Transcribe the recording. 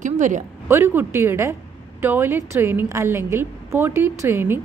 വരിക. ഒരു കുട്ടിയുടെ ടോയ്ലറ്റ് ട്രെയിനിങ് അല്ലെങ്കിൽ പോട്ടി ട്രെയിനിങ്.